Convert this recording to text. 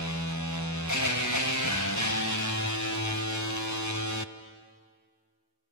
(no speech)